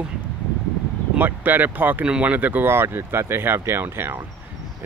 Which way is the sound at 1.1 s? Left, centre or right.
Right.